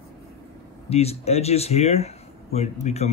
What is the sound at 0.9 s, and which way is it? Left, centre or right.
Speech, centre.